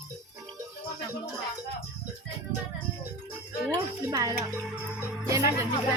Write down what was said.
โอ้สบายแล้ว เย็นนั่นจะ